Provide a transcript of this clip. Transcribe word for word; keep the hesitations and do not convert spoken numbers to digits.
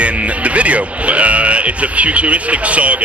In the video. Uh, it's a futuristic saga.